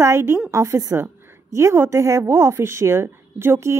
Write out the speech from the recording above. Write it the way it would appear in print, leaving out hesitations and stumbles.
presiding officer, ये होते हैं वो ऑफिशियल जो कि